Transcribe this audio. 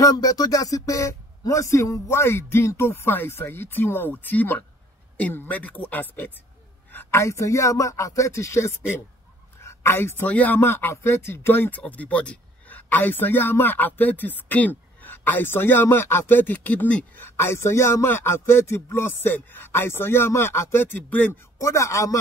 Kan bẹ tó já sí pé wọ́n sì ń wá ìdí tó fa àìsàn yìí tí wọn ò tí mọ̀ in medical aspect. Àìsàn yìí a máa affect chest pain. Àìsàn yìí a máa affect joint of the body. Àìsàn yìí a máa affect skin. Àìsàn yìí a máa affect kidney. Àìsàn yìí a máa affect blood cell. Àìsàn yìí a máa affect brain. Kódà a máa.